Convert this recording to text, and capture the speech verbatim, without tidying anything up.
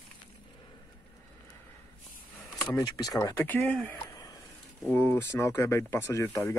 Somente o pisca-alerta aqui. O sinal que o airbag do passageiro tá ligado.